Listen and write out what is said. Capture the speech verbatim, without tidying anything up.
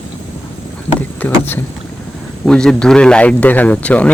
দেখতে পাচ্ছেন ওই যে দূরে লাইট দেখা যাচ্ছে অনেক।